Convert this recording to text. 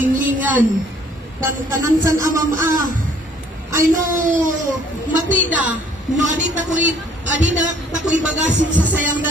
Linglingan. Tan kanan san amam-a. Ay no matey da, no adi tako ibaga sin sasayang da.